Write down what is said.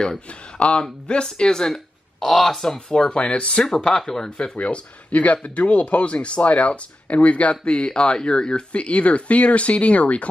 This is an awesome floor plan. It's super popular in fifth wheels. You've got the dual opposing slide outs, and we've got the your either theater seating or recliner.